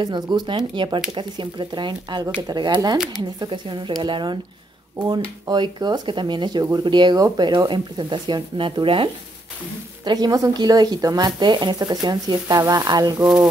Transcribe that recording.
Nos gustan y aparte casi siempre traen algo que te regalan. En esta ocasión nos regalaron un Oikos, que también es yogur griego, pero en presentación natural. Trajimos un kilo de jitomate. En esta ocasión sí estaba algo